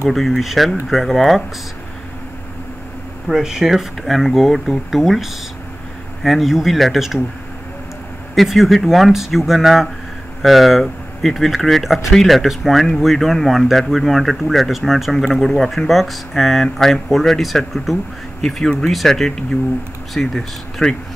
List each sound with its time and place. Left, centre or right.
0.1 s speech: centre
3.3 s speech: centre
8.4 s speech: centre